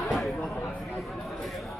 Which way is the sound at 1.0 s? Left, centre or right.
Centre.